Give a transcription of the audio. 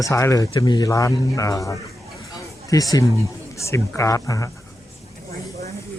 ซ้ายเลยจะมีร้าน ที่ซิมการ์ดนะฮะ